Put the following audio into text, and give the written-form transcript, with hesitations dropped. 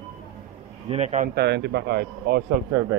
Yun ay counter, ti bakit? O self-service.